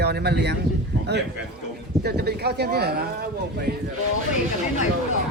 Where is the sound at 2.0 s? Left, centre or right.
Right.